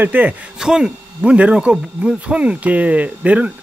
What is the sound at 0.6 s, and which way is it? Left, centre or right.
Speech, centre.